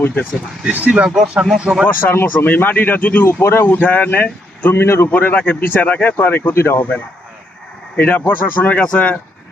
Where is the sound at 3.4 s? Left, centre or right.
Left.